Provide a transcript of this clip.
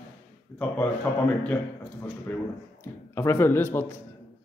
Vi tappar mycket efter första perioden. Ja, for jeg føler liksom at